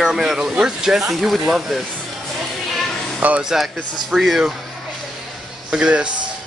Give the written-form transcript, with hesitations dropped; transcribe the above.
Where's Jesse? He would love this. Oh, Zach, this is for you. Look at this.